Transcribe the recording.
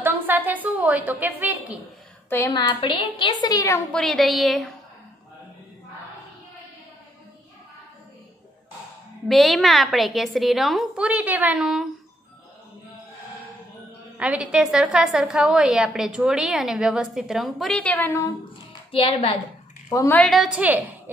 પતંગ સાથે શું હોય? તો કે ફિરકી. તો એમાં આપણે કેસરી રંગ પૂરી દઈએ. બેયમાં આપણે કેસરી રંગ પૂરી દેવાનું. આવી રીતે સરખા સરખા હોય એ આપણે જોડી અને વ્યવસ્થિત રંગ પૂરી દેવાનો. ત્યારબાદ ભમરડો છે.